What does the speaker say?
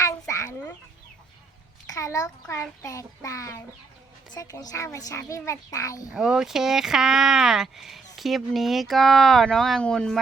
างสรรค์ เคารพความแตกต่าง ช่วยกันสร้างประชาธิปไตย โอเคค่ะ คลิปนี้ก็น้ององุ่น